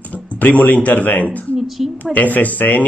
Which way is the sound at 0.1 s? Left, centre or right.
Left.